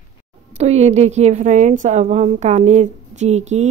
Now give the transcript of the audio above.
तो ये देखिए फ्रेंड्स, अब हम कान्हे जी की।